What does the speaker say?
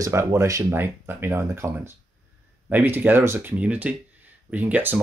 About what I should make, let me know in the comments. Maybe together as a community, we can get some